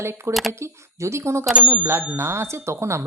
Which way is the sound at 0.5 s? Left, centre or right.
Right.